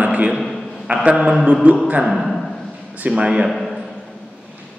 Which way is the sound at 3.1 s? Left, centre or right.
Right.